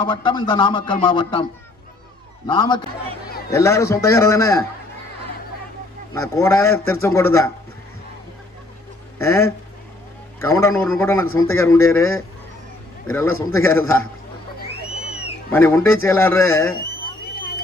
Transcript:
மாவட்டம் இந்த நாமக்கல் மாவட்டம். நாமக்கல் எல்லாரும் சொந்தக்காரர் தானே? நான் கூட திருச்செங்கோடு தான். கவுண்டனூர்னு கூட எனக்கு சொந்தக்காரர் உண்டியாரு. எல்லாம் சொந்தக்காரர் தான். மணி ஒன்றிய செயலாளர்.